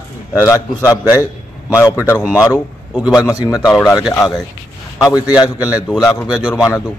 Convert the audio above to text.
राजपूत साहब गए, हमारे ऑपरेटर को मारो, उसके बाद मशीन में ताला डाल के आ गए। अब इतने आए तो कहने 2 लाख रुपया जुर्माना दो।